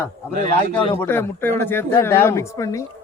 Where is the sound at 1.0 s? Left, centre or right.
Centre.